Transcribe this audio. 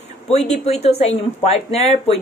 Pwede po ito sa inyong partner, pwede.